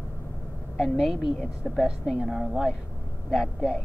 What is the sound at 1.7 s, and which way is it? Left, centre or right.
Speech, centre.